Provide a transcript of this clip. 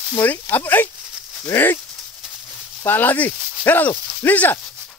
Μωρή, Παλάδι, έλα εδώ, Λίζα.